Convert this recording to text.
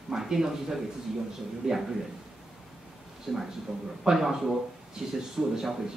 买电动机车给自己用的时候，有两个人是买的是 Gogoro。换句话说，其实所有的消费者。